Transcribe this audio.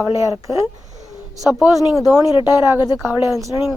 கவலையாக இருக்குது. சப்போஸ் நீங்கள் தோனி ரிட்டையர் ஆகிறது கவலையாக இருந்துச்சுன்னா நீங்கள்.